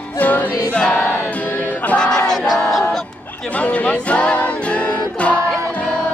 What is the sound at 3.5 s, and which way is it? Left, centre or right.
Music, left.